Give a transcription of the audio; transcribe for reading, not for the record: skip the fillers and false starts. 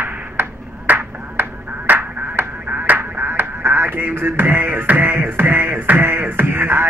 I came to dance, dance, dance, dance. I